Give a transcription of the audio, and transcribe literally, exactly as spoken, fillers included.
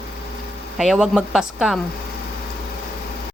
Kaya wag magpa-scam.